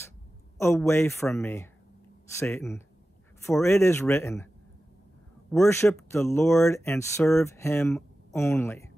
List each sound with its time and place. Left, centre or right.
0.6 s speech: centre
5.5 s speech: centre